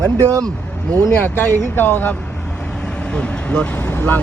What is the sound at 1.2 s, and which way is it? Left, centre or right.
Speech, left.